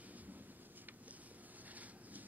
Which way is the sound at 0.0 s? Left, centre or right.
Right.